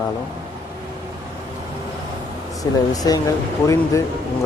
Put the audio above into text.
சில விஷயங்கள் புரிந்து உங்கள்.